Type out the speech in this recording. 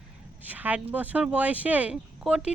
60 বছর বয়সে কোটি।